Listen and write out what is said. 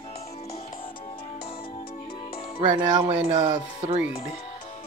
Right now I'm in Threed.